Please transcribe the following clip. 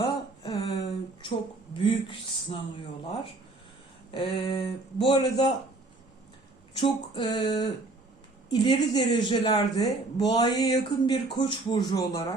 Çok büyük sınanıyorlar. Bu arada çok ileri derecelerde boğaya yakın bir koç burcu olarak.